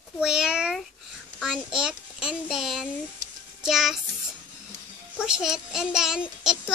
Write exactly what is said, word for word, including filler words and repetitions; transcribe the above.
Square on it and then just push it and then it.